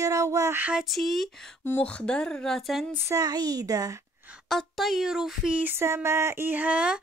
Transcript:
رواحتي مخضرة سعيدة، الطير في سمائها.